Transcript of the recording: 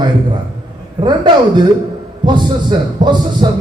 இருக்கிறார். ரெண்டாவது possessor. Possessor.